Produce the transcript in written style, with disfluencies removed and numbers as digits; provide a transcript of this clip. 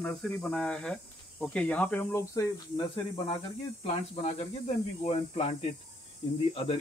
Nursery बनाया है। Okay, यहाँ पे हम लोग से नर्सरी बना करके, प्लांट्स बना करके, then we go and plant it in the other.